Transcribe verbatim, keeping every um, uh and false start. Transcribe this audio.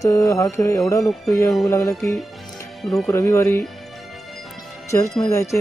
हा खेळ एवढा लोकप्रिय होऊ लागला की लोक रविवारी चर्चमध्ये जायचे.